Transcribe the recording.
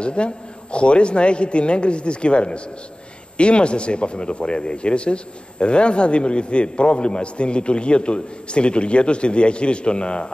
Χωρίς να έχει την έγκριση της κυβέρνησης. Είμαστε σε επαφή με το φορέα διαχείρισης, δεν θα δημιουργηθεί πρόβλημα στην λειτουργία του, στη διαχείριση των